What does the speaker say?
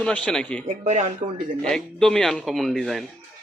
আসছে নাকি? একবারে আনকমন ডিজাইন। একদমই আনকমন ডিজাইন।